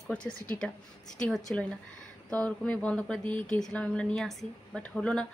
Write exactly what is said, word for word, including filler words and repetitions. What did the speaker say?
করছে সিটিটা, সিটি হচ্ছিলোই না। তো ওরকমই বন্ধ করে দিয়ে গিয়েছিলাম, আমি নিয়ে আসি, বাট হলো না।